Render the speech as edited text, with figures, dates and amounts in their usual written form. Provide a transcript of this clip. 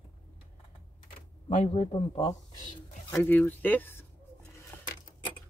My ribbon box, I've used this.